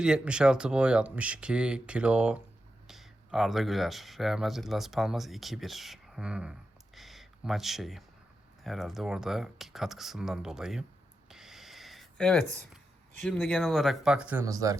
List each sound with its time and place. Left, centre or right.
0.0 s speech: centre
11.3 s a sound: centre
13.2 s speech: centre